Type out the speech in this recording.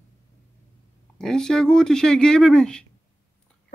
Ist ja gut, ich ergebe mich.